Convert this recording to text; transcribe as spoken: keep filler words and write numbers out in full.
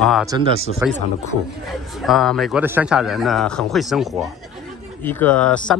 啊，真的是非常的酷。啊，美国的乡下人呢很会生活，一个三。